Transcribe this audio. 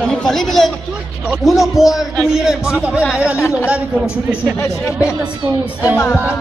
Infallibile, uno può arguire, sì vabbè, ma era lì, non l'ha riconosciuto subito. Era ben nascosto.